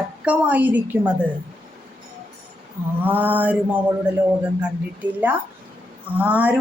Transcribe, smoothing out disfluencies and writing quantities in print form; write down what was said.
അടക്കമായിരിക്കുമത്. ആരും അവളുടെ ലോകം കണ്ടിട്ടില്ല, ആരും.